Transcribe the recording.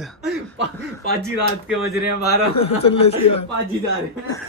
पाजी रात के बज रहे हैं 12। चल ले इसके बाद। पाजी जा रहे हैं।